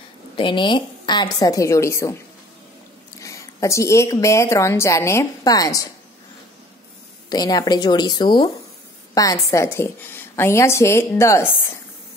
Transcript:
તો એને 8 સાથે જોડીશું. પછી 1, 2, 3, 4 ને 5, તો એને આપણે જોડીશું 5 સાથે. અહીંયા છે 10.